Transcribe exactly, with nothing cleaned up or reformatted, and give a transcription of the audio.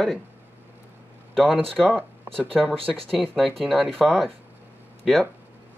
Wedding. Don and Scott, September sixteenth, nineteen ninety-five. Yep.